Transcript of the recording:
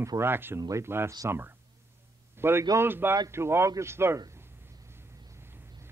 For action late last summer. But it goes back to August 3rd.